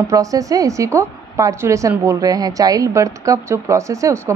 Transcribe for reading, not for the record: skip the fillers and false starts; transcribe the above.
Process है इसी को पार्चुरेशन बोल रहे हैं। चाइल्ड बर्थ का जो प्रोसेस है उसको।